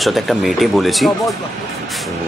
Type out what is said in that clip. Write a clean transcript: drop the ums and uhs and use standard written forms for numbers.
সাথে একটা মেটে বলেছি। তো।